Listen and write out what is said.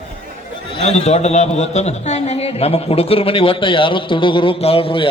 ಇನ್ನೊಂದು ದೊಡ್ಡ ಲಾಭ ಗೊತ್ತನ? ಹಾ ಅಣ್ಣ, ಹೇಳ್ರಿ. ನಮ್ಮ ಕುಡುಕರ ಮನಿ ಒಟ್ಟ ಯಾರು ತುಡುಗರು ಕಾಳ್ರು.